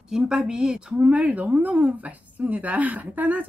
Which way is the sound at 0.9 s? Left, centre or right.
Right.